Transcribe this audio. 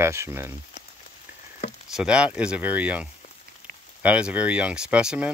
Specimen. So that is a very young specimen.